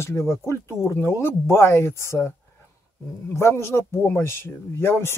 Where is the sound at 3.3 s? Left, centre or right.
Left.